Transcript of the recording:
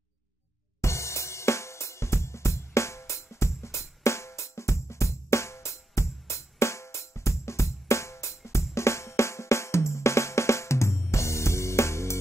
(no speech)